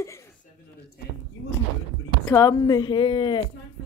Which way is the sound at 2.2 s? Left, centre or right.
Centre.